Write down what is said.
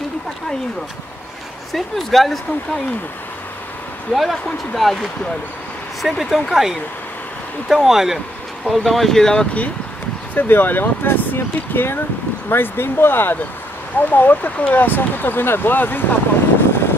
Sempre tá caindo, ó. Sempre os galhos estão caindo. E olha a quantidade aqui, olha. Sempre estão caindo. Então, olha, Paulo dá uma geral aqui. Você vê, olha, é uma pracinha pequena, mas bem bolada. Ó, uma outra coloração que eu tô vendo agora, vem cá, Paulo.